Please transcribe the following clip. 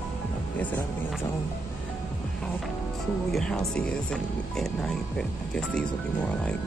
I guess it all depends on how cool your house is at night, but I guess these would be more like